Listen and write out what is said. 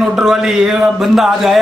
Order वाली ये बंदा आज आया।